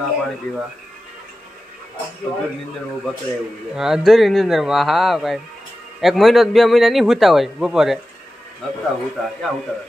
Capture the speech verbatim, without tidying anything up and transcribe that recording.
પાણી પીવા. અધૂરી નીંદરમાં બકરે એવું છે. હા, અધૂરી નીંદરમાં. હા ભાઈ, એક મહિનો બે મહિના નહીં હુતા હોય બપોરે. નતા હુતા, ક્યાં હુતા?